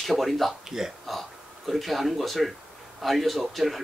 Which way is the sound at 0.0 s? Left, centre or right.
Centre.